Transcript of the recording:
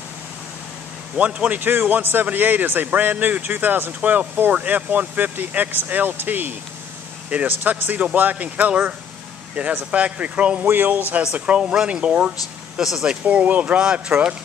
122 178 is a brand new 2012 Ford F-150 XLT. It is tuxedo black in color. It has a factory chrome wheels, has the chrome running boards. This is a four-wheel drive truck.